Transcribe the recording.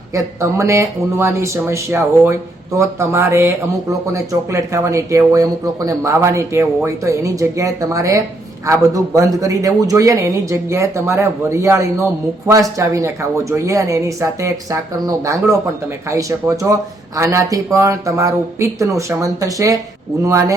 કે તમને ઉનવાની સમસ્યા હોય તો તમારે, અમુક લોકોને ચોકલેટ ખાવાની ટેવ હોય, અમુક લોકોને માવાની ટેવ હોય, તો એની જગ્યાએ તમારે આ બધું બંધ કરી દેવું જોઈએ ને એની જગ્યાએ તમારે વરિયાળીનો મુખવાસ ચાવીને ખાવો જોઈએ અને એની સાથે એક સાકરનો ગાંગડો પણ તમે ખાઈ શકો છો. આનાથી પણ તમારું પિત્તનું શમન થશે, ઉનવાને.